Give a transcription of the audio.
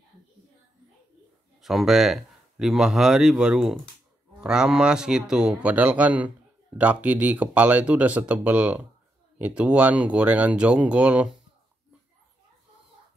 Sampai 5 hari baru keramas gitu. Padahal kan daki di kepala itu udah setebel ituan gorengan jonggol.